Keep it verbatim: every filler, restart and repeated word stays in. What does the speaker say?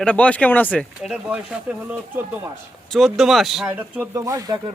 এটা বয়স কেমন আছে? এটার বয়স আছে হলো চোদ্দ মাস। চোদ্দ মাস। হ্যাঁ, এটা চোদ্দ মাস। দেখো।